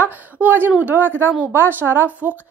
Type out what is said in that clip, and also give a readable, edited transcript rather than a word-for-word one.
وغادي نوضعوه هكذا مباشرة فوق.